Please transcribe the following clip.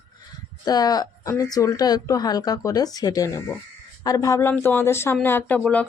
তা আমি চুলটা একটু হালকা করে ছেঁটে নেব। আর ভাবলাম তোমাদের সামনে একটা ব্লগ।